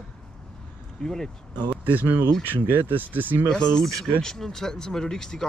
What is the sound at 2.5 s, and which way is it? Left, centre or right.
Speech, right.